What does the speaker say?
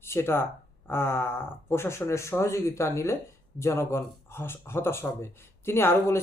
সেটা প্রশাসনের সহযোগিতা নিলে জনগণ হতাশ হবে। তিনি আরও বলেছেন।